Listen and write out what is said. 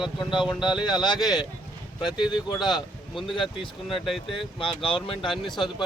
కలగకుండా ఉండాలి. అలాగే ప్రతిదీ కూడా ముందుగా తీసుకున్నట్టయితే మా గవర్నమెంట్ అన్ని సదుపాయాలు.